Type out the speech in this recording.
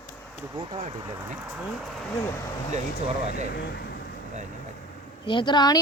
ഇത് കൂട്ടമായിട്ടില്ല മോനെ. ഇല്ല, ഈച്ച കുറവല്ലേ? അതാ ഞാൻ കാര്യം. ഇതിനകത്ത് റാണി.